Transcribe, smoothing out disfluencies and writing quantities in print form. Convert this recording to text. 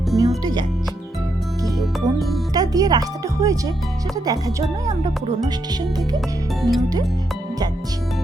নিউতে যাচ্ছি। কি কোনটা দিয়ে রাস্তাটা হয়েছে সেটা দেখার জন্যই আমরা পুরনো স্টেশন থেকে নিউতে যাচ্ছি।